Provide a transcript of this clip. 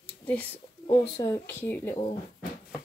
This also cute little